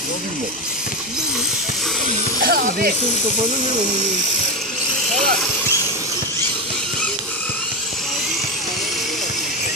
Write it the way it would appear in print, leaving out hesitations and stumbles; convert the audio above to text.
Abi. Toparlamıyorum.